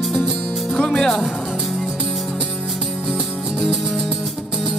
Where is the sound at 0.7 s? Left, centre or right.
Centre.